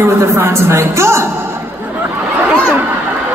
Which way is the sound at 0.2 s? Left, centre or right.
Right.